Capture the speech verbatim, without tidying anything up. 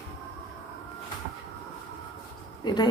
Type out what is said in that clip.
এটা।